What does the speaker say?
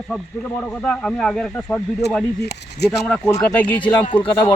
সব থেকে বড় কথা, আমি আগের একটা শর্ট ভিডিও বানিয়েছি, যেটা আমরা কলকাতায় গিয়েছিলাম, কলকাতা।